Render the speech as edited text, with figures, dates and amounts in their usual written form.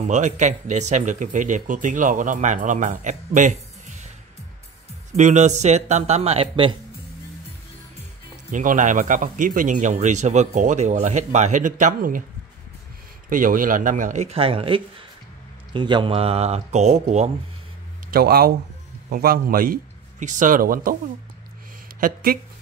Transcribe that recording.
Mở kênh để xem được cái vẻ đẹp của tiếng loa của nó, màn nó là màn FB Pioneer CS88AFB. Những con này mà các bác kiếm với những dòng receiver cổ thì gọi là hết bài hết nước chấm luôn nha. Ví dụ như là 5000X, 2000X, những dòng cổ của châu Âu vân vân, Mỹ, Fisher đồ vẫn tốt, hết kick.